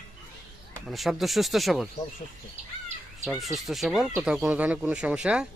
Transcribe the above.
মানে সব তো সুস্থ সবল? সব সুস্থ। সব সুস্থ সবল, কোথাও কোনো ধরনের কোনো সমস্যা।